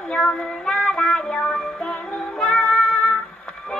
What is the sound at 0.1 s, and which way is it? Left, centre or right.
Music, centre.